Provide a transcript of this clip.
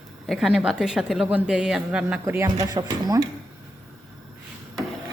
এখানে ভাতের সাথে লবণ দিয়ে রান্না করি আমরা সব সময়।